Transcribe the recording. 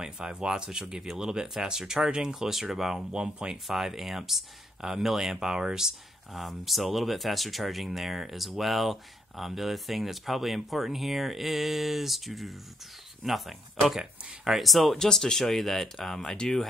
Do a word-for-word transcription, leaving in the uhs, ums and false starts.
five watts, which will give you a little bit faster charging, closer to about one point five amps, uh, milliamp hours. Um, so a little bit faster charging there as well. Um, the other thing that's probably important here is nothing. Okay. All right. So just to show you that um, I do